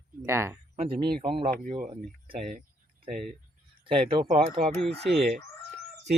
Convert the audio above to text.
จ้า มันจะมีของล็อกอยู่อันนี้ใส่ตัวพอท่อ PVC